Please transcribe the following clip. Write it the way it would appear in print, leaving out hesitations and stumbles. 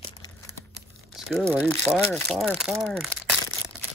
Let's go. I need fire, fire, fire.